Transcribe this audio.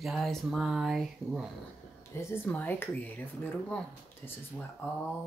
Guys, my room. This is my creative little room. This is where all